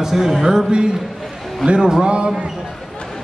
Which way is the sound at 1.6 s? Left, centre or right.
Right.